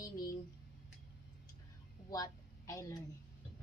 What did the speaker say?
Naming what I learned.